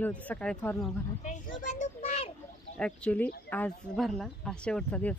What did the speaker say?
होतो सकाळी फॉर्म भरा. ॲक्च्युली आज भरला, आज शेवटचा दिवस.